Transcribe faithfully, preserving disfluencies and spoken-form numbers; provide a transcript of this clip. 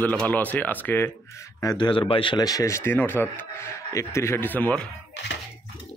আলহামদুলিল্লাহ ভালো আছি। আজকে দুই হাজার বাইশ সালের শেষ দিন, অর্থাৎ একত্রিশে ডিসেম্বর।